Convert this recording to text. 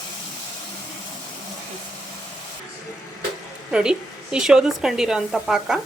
ನೋಡಿ, ಈ ಶೋಧಿಸ್ಕೊಂಡಿರೋ ಅಂಥ ಪಾಕ.